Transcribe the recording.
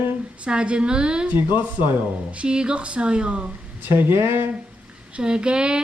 사진을 찍었어요. 찍었어요. 책에 책에.